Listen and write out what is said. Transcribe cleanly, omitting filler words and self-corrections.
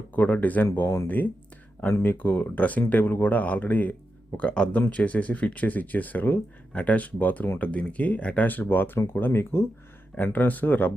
కూడా డిజైన్ బాగుంది. అండ్ మీకు డ్రెస్సింగ్ టేబుల్ కూడా ఆల్రెడీ ఒక అద్దం చేసేసి ఫిట్ చేసి ఇచ్చేసారు. అటాచ్డ్ బాత్రూమ్ ఉంటుంది దీనికి. అటాచ్డ్ బాత్రూమ్ కూడా మీకు ఎంట్రన్స్.